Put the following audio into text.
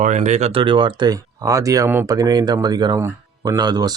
இன்றைய கர்த்தருடைய வார்த்தை ஆதியாகமம் 15ஆம் அதிகாரம் 1வது வசனம்.